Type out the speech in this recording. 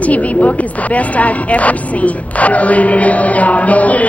TV book is the best I've ever seen.